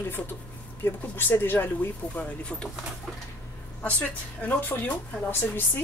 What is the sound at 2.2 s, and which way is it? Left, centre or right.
Speech, centre.